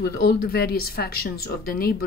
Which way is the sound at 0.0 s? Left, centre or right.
Left.